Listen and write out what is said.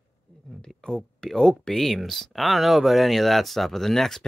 The oak beams. I don't know about any of that stuff, but the next